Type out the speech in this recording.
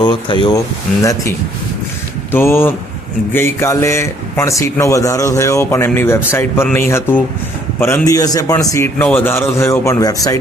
થયો નથી. તો ગઈકાલે પણ સીટનો વધારો થયો, પણ એમની વેબસાઇટ પર નહીં હતું. પરમ દિવસે પણ સીટનો વધારો થયો, પણ વેબસાઇટ.